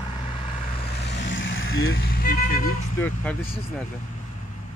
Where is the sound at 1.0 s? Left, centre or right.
Left.